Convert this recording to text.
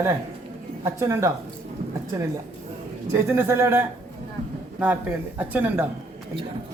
അല്ലേ? അച്ഛനുണ്ടോ? അച്ഛനില്ല. ചേച്ചിന്റെ സ്ഥലം എവിടെ? നാട്ടുകല്ല്. അച്ഛനുണ്ടോ? ഇല്ല.